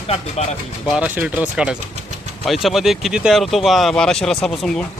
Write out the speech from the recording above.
काढतो 1200 litre. 1200 litre रस काढायचा. याच्यामध्ये किती तयार होतो 1200 रसापासून गुळ?